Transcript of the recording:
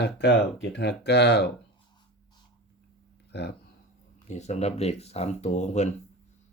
59 759 ครับ นี่สำหรับเลขสามตัวของเพิ่น